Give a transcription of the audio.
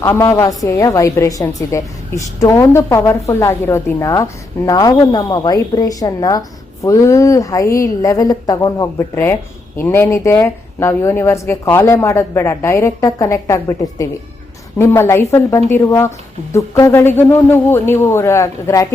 ಅಮಾವಾಸ್ಯೆಯ ವೈಬ್ರೇಷನ್ಸ್ ಇದೆ. ಇಷ್ಟೊಂದು ಪವರ್ಫುಲ್ ಆಗಿರೋ ದಿನ ನಾವು ನಮ್ಮ ವೈಬ್ರೇಷನ್ನ ಫುಲ್ ಹೈ ಲೆವೆಲ್ಗೆ ತಗೊಂಡು ಹೋಗ್ಬಿಟ್ರೆ ಇನ್ನೇನಿದೆ, ನಾವು ಯೂನಿವರ್ಸ್ಗೆ ಕಾಲೇ ಮಾಡೋದು ಬೇಡ, ಡೈರೆಕ್ಟಾಗಿ ಕನೆಕ್ಟ್ ಆಗಿಬಿಟ್ಟಿರ್ತೀವಿ. ನಿಮ್ಮ ಲೈಫಲ್ಲಿ ಬಂದಿರುವ ದುಃಖಗಳಿಗೂ ನೀವು.